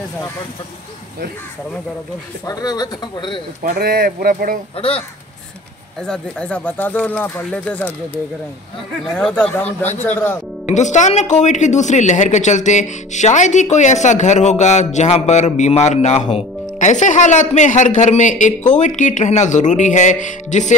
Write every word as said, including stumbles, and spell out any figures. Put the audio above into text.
Sir में दर्द हो। पढ़ रहे हो तो पढ़ रहे पढ़ रहे हैं, पूरा पढ़ो। पढ़ो। ऐसा ऐसा बता दो ना, पढ़ लेते सब जो देख रहे हैं, नहीं होता दम दम चढ़ रहा। हिंदुस्तान में कोविड की दूसरी लहर के चलते शायद ही कोई ऐसा घर होगा जहां पर बीमार ना हो। ऐसे हालात में हर घर में एक कोविड किट रहना जरूरी है, जिससे।